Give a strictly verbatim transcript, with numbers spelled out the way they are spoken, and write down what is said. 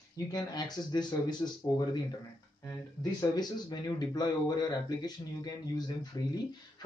You can access these services over the internet. And these services, when you deploy over your application, you can use them freely.